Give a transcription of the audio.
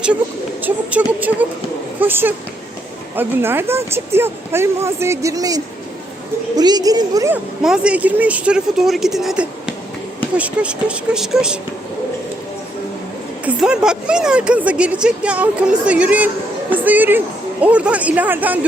Çabuk çabuk çabuk çabuk. Koşun. Ay bu nereden çıktı ya? Hayır, mağazaya girmeyin. Buraya gelin buraya. Mağazaya girmeyin, şu tarafa doğru gidin hadi. Koş koş koş koş koş. Kızlar bakmayın arkanıza, gelecek ya arkamızda, yürüyün. Hızlı yürüyün. Oradan ileriden.